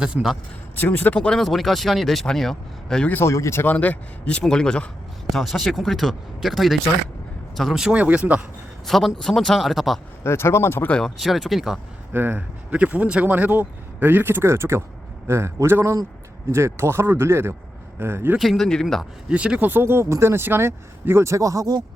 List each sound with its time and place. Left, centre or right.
0.0 s speech: centre
0.8 s speech: left
1.4 s speech: centre
3.1 s speech: left
3.7 s a man's voice: centre
8.9 s speech: centre
10.2 s speech: left
11.0 s speech: centre
12.1 s speech: right
18.3 s speech: centre
19.3 s speech: centre; by 21.8 s right